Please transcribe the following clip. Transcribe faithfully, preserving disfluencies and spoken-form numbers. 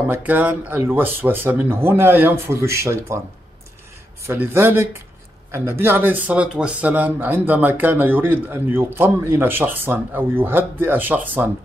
مكان الوسوسة، من هنا ينفذ الشيطان. فلذلك النبي عليه الصلاة والسلام عندما كان يريد أن يطمئن شخصا أو يهدئ شخصا.